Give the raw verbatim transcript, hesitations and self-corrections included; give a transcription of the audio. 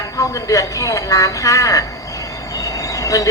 เพราะเงินเดือนแค่ล้านห้า เงิน